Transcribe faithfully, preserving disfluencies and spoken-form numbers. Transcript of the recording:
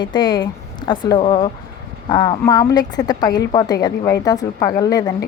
అయితే అసలు మామూలు ఎగ్స్ అయితే పగిలిపోతాయి కదా, ఇవైతే అసలు పగలలేదండి.